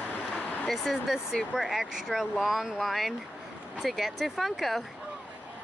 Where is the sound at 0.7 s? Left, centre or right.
Centre.